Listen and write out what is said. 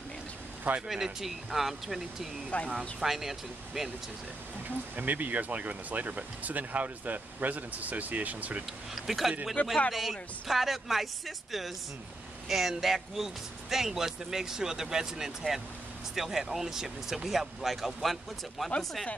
Management. Private Trinity Financial manages it. And maybe you guys want to go in this later, but so then how does the Residents Association sort of fit in Because when We're part they owners. Part of my sisters and that group's thing was to make sure the residents still had ownership, and so we have like a one, what's it, 1%? 1%.